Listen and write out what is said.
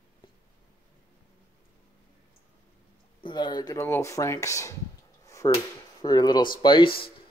There, get a little Frank's for a little spice.